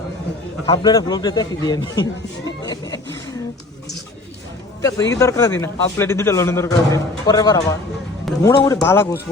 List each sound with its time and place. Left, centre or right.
0.6 s a man's voice: centre
2.6 s a sound: centre
4.8 s a man's voice: centre